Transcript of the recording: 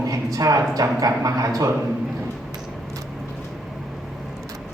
แห่งชาติจำกัดมหาชน